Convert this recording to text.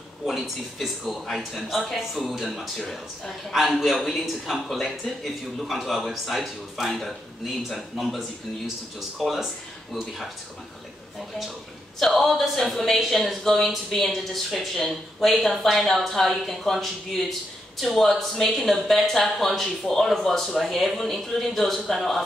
Quality physical items, food and materials. And we are willing to come collect it. If you look onto our website, you will find that names and numbers you can use to just call us. We'll be happy to come and collect them for the children. So all this information is going to be in the description, where you can find out how you can contribute towards making a better country for all of us who are here, even including those who cannot.